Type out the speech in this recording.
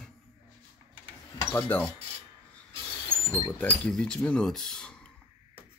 Empadão. Vou botar aqui 20 minutos.